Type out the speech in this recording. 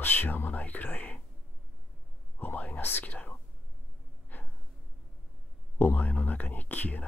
しようもないくらいお前が好きだよ。お前の中に消えな